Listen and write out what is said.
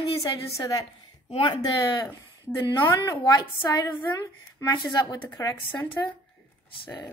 These edges so that the non-white side of them matches up with the correct center. So.